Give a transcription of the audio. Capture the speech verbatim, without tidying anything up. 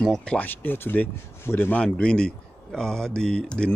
Small clash here today with the man doing the uh, the the.